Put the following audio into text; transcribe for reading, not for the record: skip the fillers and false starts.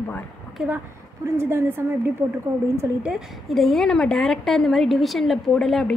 bar. ஓகேவா? புரிஞ்சுதா அந்த சம் எப்படி போட்டிருக்கோம் அப்படின்னு சொல்லிட்டு? இதை ஏன் நம்ம டேரெக்டாக இந்த மாதிரி டிவிஷனில் போடலை அப்படின்னு?